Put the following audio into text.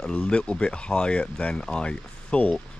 A little bit higher than I thought.